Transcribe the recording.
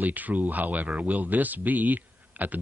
True, however, will this be at the